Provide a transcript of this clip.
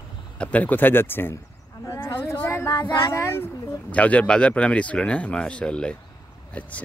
আপনারা কোথায় যাচ্ছেন? ঝাউঝাড় বাজার প্রাইমারি স্কুলে না? মাশাআল্লাহ। আচ্ছা।